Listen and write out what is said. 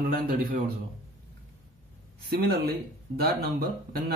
135 also. Similarly, that number when